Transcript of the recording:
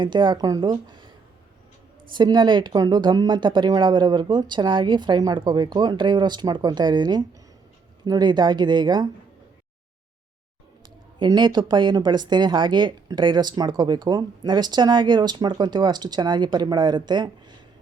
ಮೆಂತ್ಯ ಹಾಕ್ಕೊಂಡು ಸಿಮ್ನಲ್ಲೇ ಇಟ್ಕೊಂಡು ಘಮ್ ಅಂತ ಪರಿಮಳ ಬರೋವರೆಗೂ ಚೆನ್ನಾಗಿ ಫ್ರೈ ಮಾಡ್ಕೋಬೇಕು. ಡ್ರೈ ರೋಸ್ಟ್ ಮಾಡ್ಕೊತಾ ಇದ್ದೀನಿ ನೋಡಿ, ಇದಾಗಿದೆ. ಈಗ ಎಣ್ಣೆ ತುಪ್ಪ ಏನು ಬಳಸ್ತೇನೆ ಹಾಗೆ ಡ್ರೈ ರೋಸ್ಟ್ ಮಾಡ್ಕೋಬೇಕು. ನಾವೆಷ್ಟು ಚೆನ್ನಾಗಿ ರೋಸ್ಟ್ ಮಾಡ್ಕೊತೀವೋ ಅಷ್ಟು ಚೆನ್ನಾಗಿ ಪರಿಮಳ ಇರುತ್ತೆ.